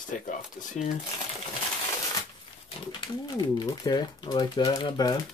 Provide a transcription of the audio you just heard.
Take off this here. Ooh, okay. I like that. Not bad.